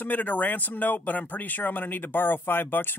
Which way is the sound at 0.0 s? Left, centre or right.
Left.